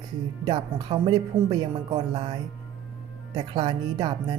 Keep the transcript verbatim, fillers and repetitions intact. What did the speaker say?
คือดาบของเขาไม่ได้พุ่งไปยังมังกรร้าย แต่ครานี้ดาบนั้น